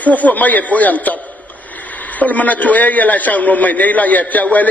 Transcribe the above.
Fuafua mai ai foi ana tala. O le manatu ea ia la e saunoa mai nei la ia te au ae.